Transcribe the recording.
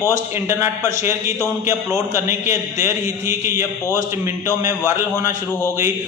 Post internet पर share की तो उनके अपलोड करने के देर ही थी कि यह पोस्ट मिनटों में वायरल होना शुरू हो गई।